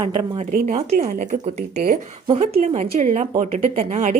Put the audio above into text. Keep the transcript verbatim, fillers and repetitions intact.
பண்ற மாதிரி நாக்குல அழகு குத்திட்டு முகத்துல மஞ்சள் எல்லாம் போட்டுட்டு தன்னை அடி.